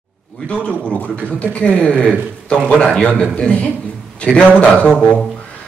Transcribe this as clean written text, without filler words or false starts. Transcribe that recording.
의도적으로 그렇게 선택했던 건 아니었는데 네. 제대하고 나서 뭐.